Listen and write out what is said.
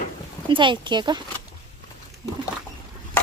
Ntxhais khiav koj.